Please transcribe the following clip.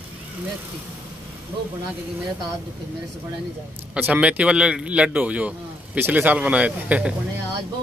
मेथी वो बना के मेरा तो हाथ दुखे, मेरे से बना नहीं जाए। अच्छा, मेथी वाले लड्डू जो पिछले साल बनाए थे। बने आज।